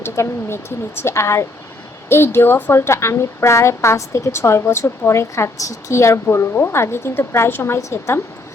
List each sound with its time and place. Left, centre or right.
0.0 s a woman's voice: left